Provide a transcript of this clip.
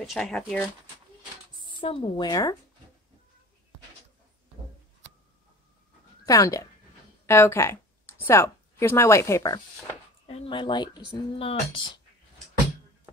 Which I have here somewhere. Found it. Okay, so here's my white paper. And my light is not